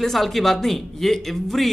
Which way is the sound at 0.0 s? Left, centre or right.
Centre.